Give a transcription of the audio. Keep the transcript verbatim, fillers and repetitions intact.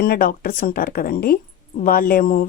చిన్న డాక్టర్స్ ఉంటారు కదండి, వాళ్ళేమో.